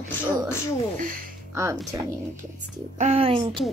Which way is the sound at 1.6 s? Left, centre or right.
Centre.